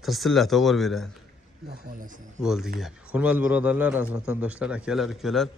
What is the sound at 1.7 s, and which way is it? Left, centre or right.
Speech, right.